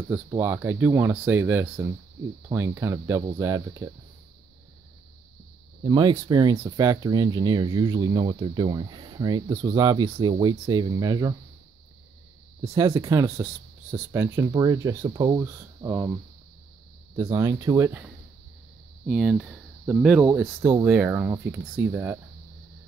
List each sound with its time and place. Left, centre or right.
0.3 s speech: centre
5.9 s speech: centre
12.6 s speech: centre
17.2 s speech: centre
19.0 s speech: centre